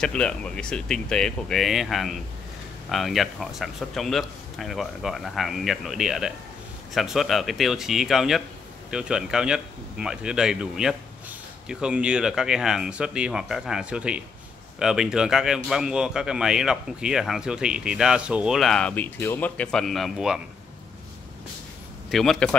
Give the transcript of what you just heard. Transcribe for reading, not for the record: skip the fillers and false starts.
Chất lượng và cái sự tinh tế của cái hàng Nhật họ sản xuất trong nước, hay là gọi là hàng Nhật nội địa đấy. Sản xuất ở cái tiêu chí cao nhất, tiêu chuẩn cao nhất, mọi thứ đầy đủ nhất, chứ không như là các cái hàng xuất đi hoặc các hàng siêu thị. Bình thường các cái bác mua các cái máy lọc không khí ở hàng siêu thị thì đa số là bị thiếu mất cái phần bù ẩm, thiếu mất cái phần.